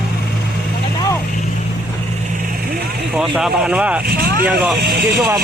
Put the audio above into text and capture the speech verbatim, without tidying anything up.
ขอสาบานว่ายังก็ที่คือว่า